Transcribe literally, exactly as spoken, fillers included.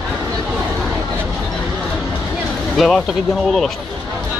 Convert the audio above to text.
Levágtak egy ilyen oldalast?